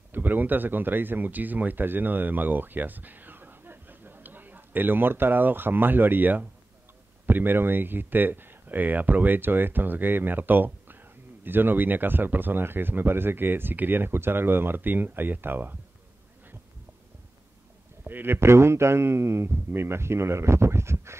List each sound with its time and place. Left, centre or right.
0.1 s speech: right
18.0 s speech: right